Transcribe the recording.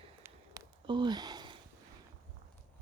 โอ้ย